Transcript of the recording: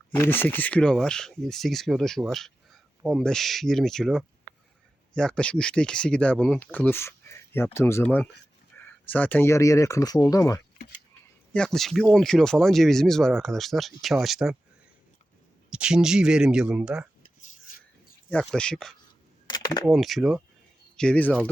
7-8 kilo var. 7-8 kilo da şu var. 15-20 kilo. Yaklaşık 3'te 2'si gider bunun kılıf yaptığım zaman. Zaten yarı yarıya kılıf oldu ama yaklaşık bir 10 kilo falan cevizimiz var arkadaşlar. İki ağaçtan. İkinci verim yılında yaklaşık bir 10 kilo ceviz aldık.